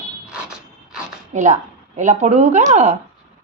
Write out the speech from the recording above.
ఇలా ఇలా పొడువుగా.